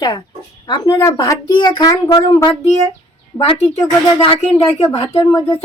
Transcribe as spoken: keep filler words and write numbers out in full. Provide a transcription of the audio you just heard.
আপনারা ভাত দিয়ে খান, গরম ভাত দিয়ে বাটিতে করে রাখেন, রেখে ভাতের মধ্যে।